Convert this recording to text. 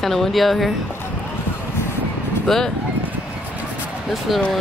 Kind of windy out here, but this little one.